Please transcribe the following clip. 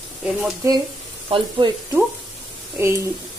এর মধ্যে অল্প একটু এই